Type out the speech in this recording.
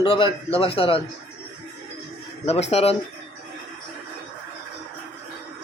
Robert, labas na ron. Labas na ron.